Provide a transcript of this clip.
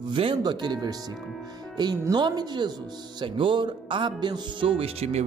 Vendo aquele versículo. Em nome de Jesus, Senhor, abençoa este meu